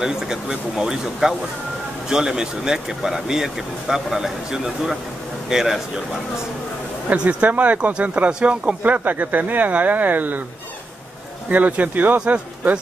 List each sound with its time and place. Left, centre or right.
0.0 s speech: centre
7.1 s speech: right
11.5 s speech: right